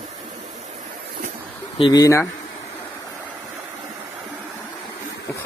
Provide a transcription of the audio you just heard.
Heavy ना।